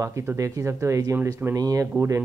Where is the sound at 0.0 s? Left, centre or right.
Right.